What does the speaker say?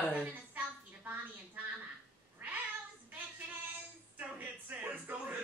Sending a selfie to Bonnie and Donna. Rose, bitches! Don't hit Sam. Please don't hit.